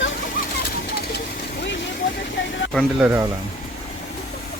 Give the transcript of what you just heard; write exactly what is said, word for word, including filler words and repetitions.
ഫ്രണ്ടിലൊരാളാണ്.